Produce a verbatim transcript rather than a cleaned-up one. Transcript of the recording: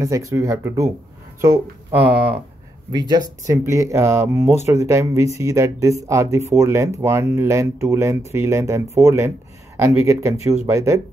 X V we have to do. So uh, we just simply uh, most of the time we see that these are the four length, one length, two length, three length and four length, and we get confused by that.